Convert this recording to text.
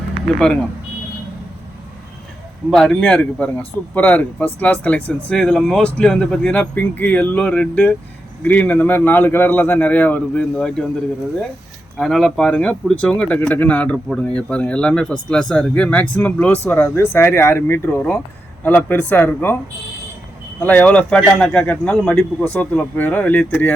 இங்கே பாருங்கள், ரொம்ப அருமையாக இருக்குது பாருங்கள், சூப்பராக இருக்குது. First class collections. இதில் மோஸ்ட்லி வந்து பார்த்தீங்கன்னா pink, yellow, red, green இந்த மாதிரி நாலு கலரில் தான் நிறையா வருது இந்த வாட்டி வந்திருக்கிறது. அதனால் பாருங்கள், பிடிச்சவங்க டக்கு டக்குன்னு ஆர்டர் போடுங்க. இங்கே பாருங்கள், எல்லாமே ஃபஸ்ட் கிளாஸாக இருக்குது. மேக்ஸிமம் ப்ளவுஸ் வராது. சாரி 6 மீட்ரு வரும். நல்லா பெருசாக இருக்கும். நல்லா எவ்வளோ ஃபேட்டான அக்கா கட்டினாலும் மடிப்பு கொசவத்தில் போயிடும், வெளியே தெரியாது.